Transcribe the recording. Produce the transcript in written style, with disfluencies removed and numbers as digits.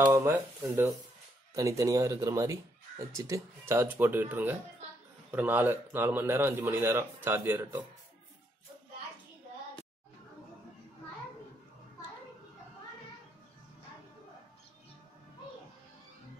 ஆகாமல் ரெண்டும் தனித்தனியாக இருக்கிற மாதிரி வச்சுட்டு சார்ஜ் போட்டு விட்டுருங்க. ஒரு 4 மணி நேரம் 5 மணி நேரம் சார்ஜ் ஏறட்டும்.